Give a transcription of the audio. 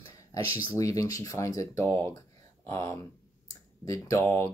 As she's leaving, she finds a dog. The dog